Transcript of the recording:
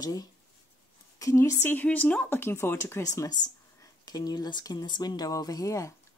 Can you see who's not looking forward to Christmas? Can you look in this window over here?